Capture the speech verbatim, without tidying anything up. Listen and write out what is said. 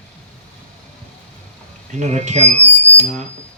Hina rakhiang na.